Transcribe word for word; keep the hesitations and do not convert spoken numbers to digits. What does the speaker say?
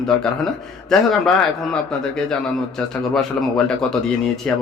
দরকার হয় না। যাই হোক, আমরা এখন আপনাদেরকে জানানোর চেষ্টা করবো আসলে মোবাইলটা কত দিয়ে নিয়েছি। এবং